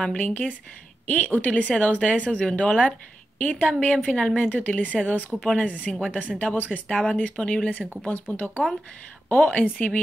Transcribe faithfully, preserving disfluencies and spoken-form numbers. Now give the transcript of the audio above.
Blinkies y utilicé dos de esos de un dólar. Y también finalmente utilicé dos cupones de cincuenta centavos que estaban disponibles en coupons punto com o en C V.